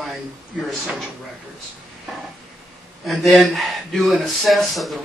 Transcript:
Your essential records. And then do an assess of the